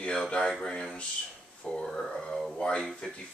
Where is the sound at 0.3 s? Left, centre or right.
Centre.